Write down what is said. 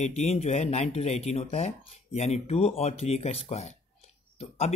18 जो है 9 2 18 होता है, यानी 2 और 3 का स्क्वायर। तो अब।